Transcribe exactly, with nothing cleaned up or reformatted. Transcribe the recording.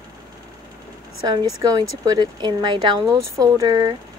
So I'm just going to put it in my downloads folder.